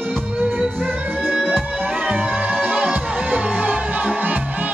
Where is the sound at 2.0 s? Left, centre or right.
Right.